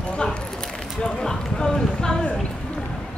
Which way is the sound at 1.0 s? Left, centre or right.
Centre.